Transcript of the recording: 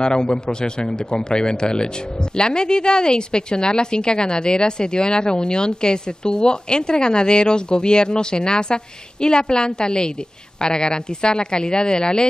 Un buen proceso de compra y venta de leche. La medida de inspeccionar la finca ganadera se dio en la reunión que se tuvo entre ganaderos, gobierno, SENASA y la planta Leyde para garantizar la calidad de la leche.